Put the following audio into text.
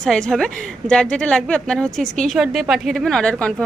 Size হবে। যার যেটা লাগবে আপনারা হচ্ছে স্ক্রিনশট দিয়ে পাঠিয়ে দেবেন, অর্ডার কনফার্ম।